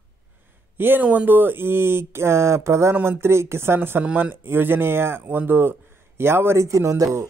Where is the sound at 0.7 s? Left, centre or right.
Right.